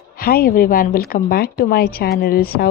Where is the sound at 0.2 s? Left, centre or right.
Left.